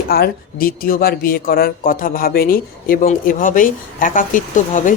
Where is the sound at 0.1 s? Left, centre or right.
Left.